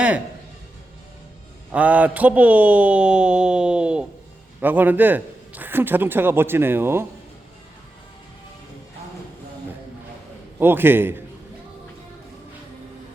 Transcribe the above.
아, 터보라고 하는데 참 자동차가 멋지네요. 오케이.